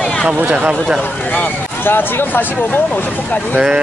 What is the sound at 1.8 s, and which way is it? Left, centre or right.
Speech, left.